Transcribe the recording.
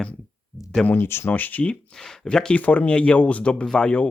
demoniczności. W jakiej formie ją zdobywają?